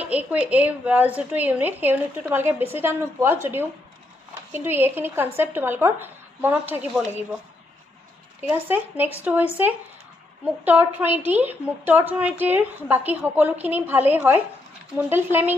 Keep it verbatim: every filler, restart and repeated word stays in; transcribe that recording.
এই এই যিটো ইউনিট, সেই ইউনিটটো তোমালোকে বেছি টান নোপোৱা যদিও, কিন্তু এইখিনি কনচেপ্ট তোমালোকৰ মনত থাকিব লাগিব, ঠিক আছে। নেক্সটটো হৈছে মুক্ত অৰ্থনীতি। মুক্ত অৰ্থনীতিৰ বাকী সকলোখিনি ভালেই হয়। মুণ্ডেল ফ্লেমিং।